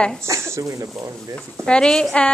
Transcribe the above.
Suing the Ballroom Dancing Club. Ready?